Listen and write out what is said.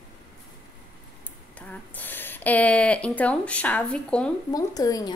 Tá? Então, chave com montanha.